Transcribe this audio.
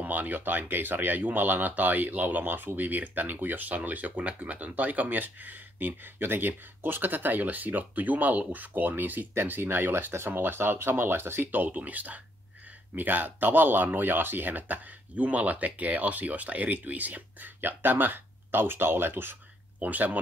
Jotain keisaria jumalana tai laulamaan suvivirttä, niin kuin jossain olisi joku näkymätön taikamies, niin jotenkin, koska tätä ei ole sidottu jumaluskoon, niin sitten siinä ei ole sitä samanlaista sitoutumista, mikä tavallaan nojaa siihen, että Jumala tekee asioista erityisiä. Ja tämä taustaoletus on semmoinen,